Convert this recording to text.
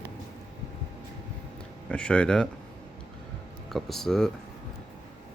Ve şöyle kapısı.